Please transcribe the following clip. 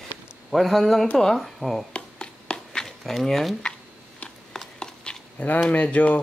One hand lang to ah. Oh. Ganyan. Kailangan medyo